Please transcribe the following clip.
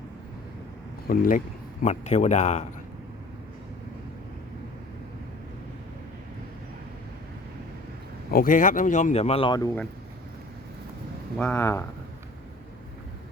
คนเล็กหมัดเทวดา โอเคครับท่านผู้ชมเดี๋ยวมารอดูกัน ว่า